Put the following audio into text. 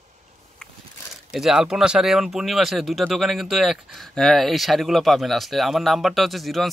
এই যে আলপনা শাড়ি এবং পূর্ণিমা শাড়ি দুইটা দোকানে কিন্তু এই শাড়িগুলো পাবেন আসলে। আমার নাম্বারটা হচ্ছে 01।